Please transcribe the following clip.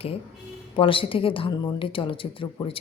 পলাশী থেকে ধানমন্ডি চলচ্চিত্র পরিচালক।